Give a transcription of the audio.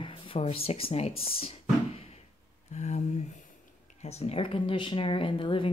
For 6 nights. Has an air conditioner in the living